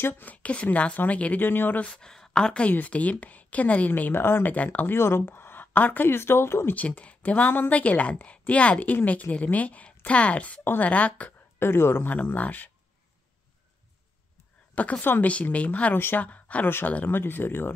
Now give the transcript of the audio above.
Kesimden sonra geri dönüyoruz. Arka yüzdeyim. Kenar ilmeğimi örmeden alıyorum. Arka yüzde olduğum için devamında gelen diğer ilmeklerimi ters olarak örüyorum hanımlar. Bakın son 5 ilmeğim haroşa, haroşalarımı düz örüyorum.